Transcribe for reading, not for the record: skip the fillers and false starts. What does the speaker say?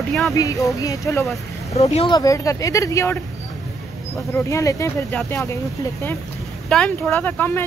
रोटियां भी हो गई हैं, चलो बस रोटियों का वेट करते हैं। इधर दिया ऑर्डर, बस रोटियां लेते हैं फिर जाते हैं आगे लेते हैं। टाइम थोड़ा सा कम है।